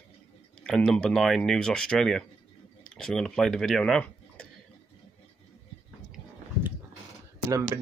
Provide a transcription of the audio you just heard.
And number 9, News Australia. So we're going to play the video now. Number